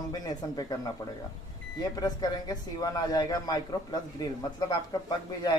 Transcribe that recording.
Combination पे करना पड़ेगा। ये प्रेस करेंगे C1 आ जाएगा, micro plus grill, मतलब आपका पक भी जाएगा।